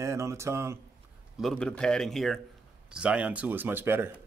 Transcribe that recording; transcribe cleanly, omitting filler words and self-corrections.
And on the tongue, a little bit of padding here. Zaion 2 is much better.